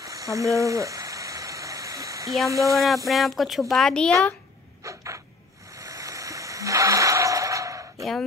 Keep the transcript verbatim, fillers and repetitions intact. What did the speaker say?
हम लोग ये हम लोगों ने अपने आप को छुपा दिया। ये हम।